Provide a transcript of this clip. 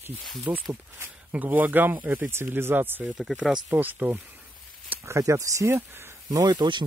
Доступ к благам этой цивилизации. Это как раз то, что хотят все, но это очень